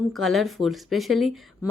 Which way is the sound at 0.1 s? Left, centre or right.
Centre.